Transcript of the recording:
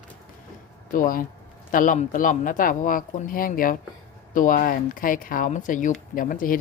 ตัว ตะล่อมตะล่อมนะจ้าเพราะว่าคนแห้งเดี๋ยว ตัวไข่ขาวมันจะยุบเดี๋ยวมันจะเฮ็ด